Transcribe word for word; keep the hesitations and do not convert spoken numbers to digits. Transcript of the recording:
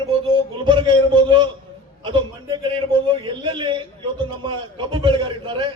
ಇರ್ಬೋದು, ಗುಲ್ಬರ್ಗ ಇರ್ಬೋದು, ಅದು ಮಂಡ್ಯ ಕಡೆ ಇರ್ಬೋದು, ಎಲ್ಲೆಲ್ಲಿ ಇವತ್ತು ನಮ್ಮ ಕಬ್ಬು ಬೆಳೆಗಾರರಿದ್ದಾರೆ.